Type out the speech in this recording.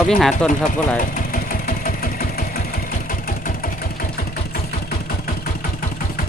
มีหาต้นครับว่าหลาย